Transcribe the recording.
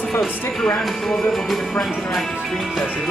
Folks, stick around just a little bit. We'll do the Friends Interactive Screen Test.